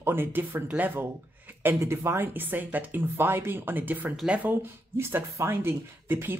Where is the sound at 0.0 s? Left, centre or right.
Right.